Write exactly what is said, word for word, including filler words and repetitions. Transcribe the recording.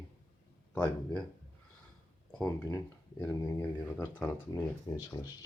Daewoo ve kombinin elimden geldiği kadar tanıtımını yapmaya çalışacağım.